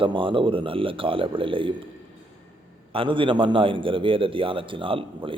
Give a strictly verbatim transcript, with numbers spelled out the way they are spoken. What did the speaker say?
ஒரு நல்ல கால வேளையிலையும் அனுதின மன்னா என்கிற வேத தியானத்தினால் உங்களை.